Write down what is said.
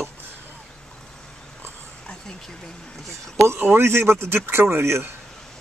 I think you're being ridiculous. Well, what do you think about the dipped cone idea?